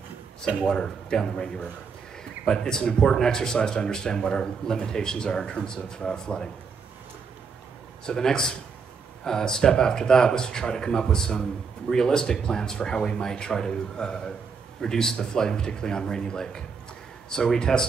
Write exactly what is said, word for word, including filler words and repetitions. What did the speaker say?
Send water down the Rainy River. But it's an important exercise to understand what our limitations are in terms of uh, flooding. So the next uh, step after that was to try to come up with some realistic plans for how we might try to uh, reduce the flooding, particularly on Rainy Lake. So we tested.